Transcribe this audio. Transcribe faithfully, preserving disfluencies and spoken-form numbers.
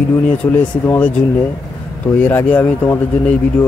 Video নিয়ে চলে এসেছি তোমাদের জন্যে। তো এর আগে আমি তোমাদের জন্য এই ভিডিও।